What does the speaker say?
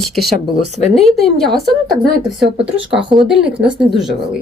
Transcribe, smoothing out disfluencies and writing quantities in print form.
Ще було свинини, м'ясо, ну так, знаєте, всього потрошку, а холодильник у нас не дуже великий.